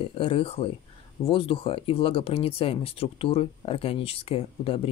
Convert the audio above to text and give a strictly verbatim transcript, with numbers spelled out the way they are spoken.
Рыхлой, воздуха- и влагопроницаемой структуры органическое удобрение.